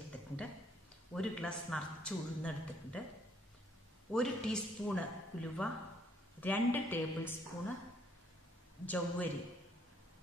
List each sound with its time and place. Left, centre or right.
1.1 s speech: centre
4.1 s speech: centre
8.8 s speech: centre